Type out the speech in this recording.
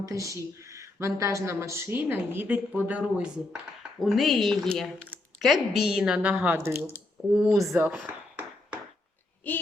Вантажі. Вантажна машина їде по дорозі. У неї є кабіна, нагадую, кузов. І